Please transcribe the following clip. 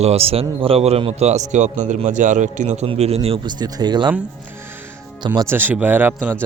ভালো আছেন। বরাবরের মতো আজকেও আপনাদের মাঝে আরও একটি নতুন ভিডিও নিয়ে উপস্থিত হয়ে গেলাম। তো মাছ চাষি ভাইয়েরা, আপনারা